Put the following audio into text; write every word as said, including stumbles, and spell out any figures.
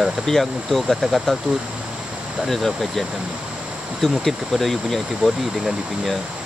Tapi yang untuk gatal-gatal tu tak ada dalam kajian kami. Itu mungkin kepada you punya antibody dengan you punya.